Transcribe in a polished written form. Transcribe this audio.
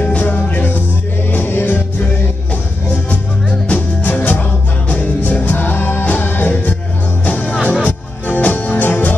From your state of grace, I crawled my way to higher ground.